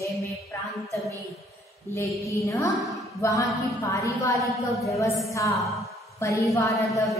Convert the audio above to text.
में, प्रांत में, लेकिन वहाँ की पारिवारिक व्यवस्था, ಪರಿವಾರದ.